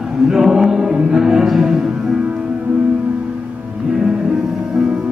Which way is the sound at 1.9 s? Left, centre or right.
Right.